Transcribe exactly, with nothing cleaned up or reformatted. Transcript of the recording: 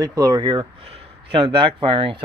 Leaf blower here. It's kind of backfiring. So.